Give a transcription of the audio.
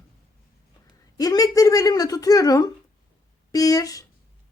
İlmeklerimi elimle tutuyorum. 1.